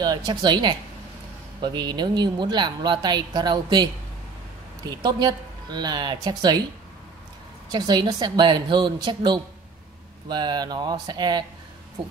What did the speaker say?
Chắc giấy này, bởi vì nếu như muốn làm loa tay karaoke thì tốt nhất là chắc giấy. Chắc giấy nó sẽ bền hơn chắc đôm và nó sẽ phụ.